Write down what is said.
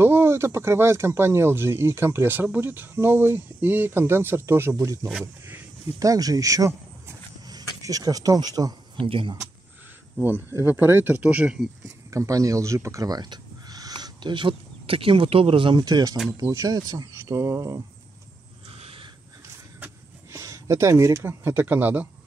То это покрывает компания LG. И компрессор будет новый, и конденсор тоже будет новый. И также еще фишка в том, что... Где она? Вон, эвапоратор тоже компания LG покрывает. То есть вот таким вот образом интересно оно получается, что... Это Америка, это Канада.